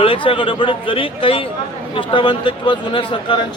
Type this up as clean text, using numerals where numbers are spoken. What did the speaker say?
वेळेच्या गडबडीत जरी काही निष्ठावंत किंवा जुन्या सहकाऱ्यांची.